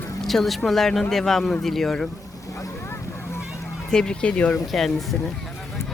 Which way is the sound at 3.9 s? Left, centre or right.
Centre.